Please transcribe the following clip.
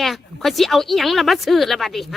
ข่อยสิเอาอีหยังละมาซื้อละบัดนี้